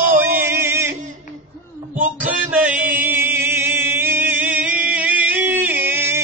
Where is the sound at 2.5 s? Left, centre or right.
Centre.